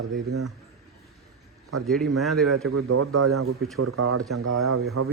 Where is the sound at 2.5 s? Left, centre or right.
Right.